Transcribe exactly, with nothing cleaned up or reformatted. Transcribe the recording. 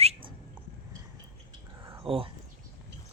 Oh.